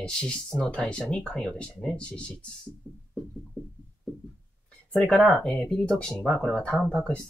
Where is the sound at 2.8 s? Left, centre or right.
Right.